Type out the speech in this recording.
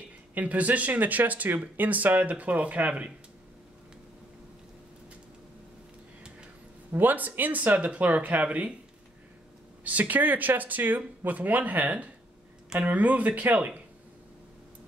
In positioning the chest tube inside the pleural cavity. Once inside the pleural cavity, secure your chest tube with one hand and remove the Kelly.